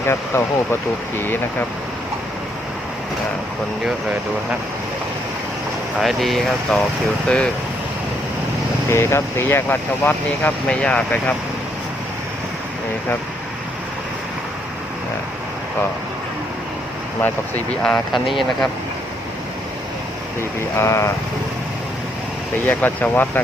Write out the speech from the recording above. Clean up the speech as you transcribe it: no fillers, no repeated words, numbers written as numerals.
ครับเต้าหู้ประตูผีนะครับ คนเยอะเลยดูฮะ ขายดีครับต่อคิวซื้อ โอเคครับสี่แยกราชวัฒน์นี่ครับไม่ยากเลยครับ นี่ครับ ก็ มากับ CBR คันนี้นะครับ CBR สี่แยกราชวัฒน์นะ